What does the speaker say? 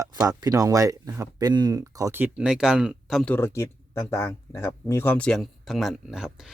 ฝากพี่น้องไว้นะครับ เป็นข้อคิดในการทำธุรกิจต่างๆนะครับ มีความเสี่ยงทั้งนั้นนะครับ